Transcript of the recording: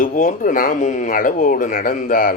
அதுபோன்று நாமும் அளவோடு நடந்தால்.